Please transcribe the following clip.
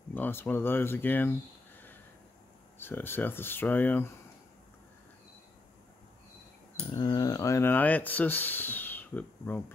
Nice one of those again. So South Australia. Ioniensis. Wrong.